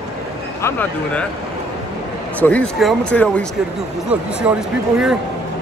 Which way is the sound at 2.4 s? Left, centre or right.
Centre.